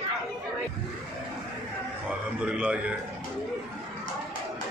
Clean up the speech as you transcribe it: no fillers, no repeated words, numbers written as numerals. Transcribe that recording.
अल्हम्दुलिल्लाह ये।